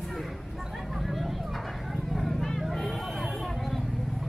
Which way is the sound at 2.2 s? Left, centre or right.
Centre.